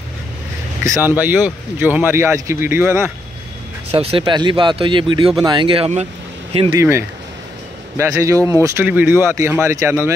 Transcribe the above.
किसान भाइयों, जो हमारी आज की वीडियो है ना, सबसे पहली बात तो ये वीडियो बनाएंगे हम हिंदी में। वैसे जो मोस्टली वीडियो आती है हमारे चैनल में।